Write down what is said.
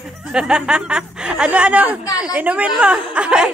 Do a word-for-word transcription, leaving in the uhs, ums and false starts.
Ano, ano? Inumin mo.